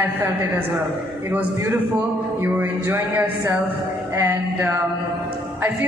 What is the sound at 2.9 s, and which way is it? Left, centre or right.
A man's voice, right.